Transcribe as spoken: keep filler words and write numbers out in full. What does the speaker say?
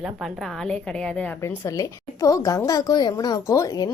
எல்லாம் பண்ற ஆளே கிடையாது அப்படின்னு சொல்லி இப்போ கங்காக்கும் யமுனாவுக்கும் என்ன.